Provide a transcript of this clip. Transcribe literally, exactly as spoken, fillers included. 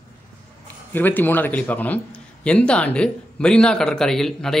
இருபத்தி மூணாவது கேள்வி பார்க்கணும். எந்த ஆண்டு மெரினா கடற்கரையில் நடை